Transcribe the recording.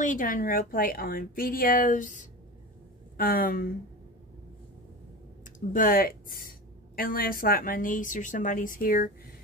Done role play on videos, but unless like my niece or somebody's here.